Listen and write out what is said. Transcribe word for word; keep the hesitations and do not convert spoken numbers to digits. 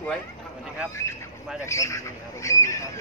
สวย สวัสดีครับ ผมมาจากชลบุรีครับ